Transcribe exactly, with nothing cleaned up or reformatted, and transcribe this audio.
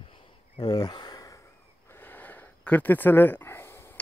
Cârtițele.